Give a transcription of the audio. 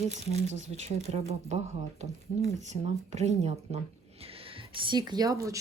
Нам зазвичай треба багато. Ну і ціна прийнятна. Сік яблучний.